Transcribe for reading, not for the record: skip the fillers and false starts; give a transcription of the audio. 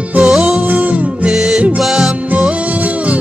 Oh, meu amor.